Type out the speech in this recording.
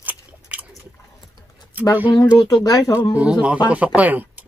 Bagong luto guys, oh, umuusok pa. Mausok-usok pa eh.